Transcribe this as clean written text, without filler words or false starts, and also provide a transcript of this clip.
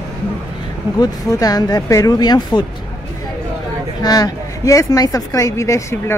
Good food and Peruvian food. Yes, my subscribe Videshi Vlog.